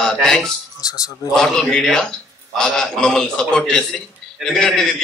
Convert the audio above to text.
Thanks total media బాగా మమ్మల్ని support చేసి, ఎందుకంటే ఇది.